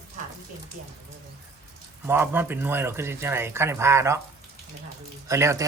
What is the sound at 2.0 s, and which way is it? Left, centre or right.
Speech, centre.